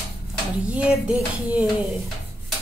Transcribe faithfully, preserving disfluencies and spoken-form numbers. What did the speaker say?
और ये देखिए।